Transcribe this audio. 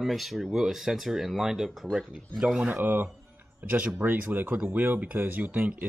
Make sure your wheel is centered and lined up correctly. You don't want to adjust your brakes with a crooked wheel because you'll think